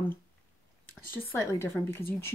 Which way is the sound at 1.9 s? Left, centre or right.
Left.